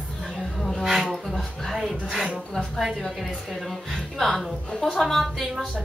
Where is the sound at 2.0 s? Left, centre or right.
Centre.